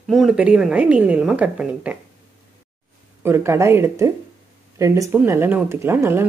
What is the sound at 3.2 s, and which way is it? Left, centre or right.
Speech, centre.